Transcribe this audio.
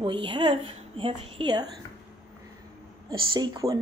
We have here a sequin.